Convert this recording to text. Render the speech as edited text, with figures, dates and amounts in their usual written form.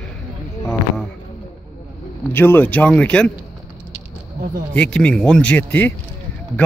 Жылы жаңы экен. 2017.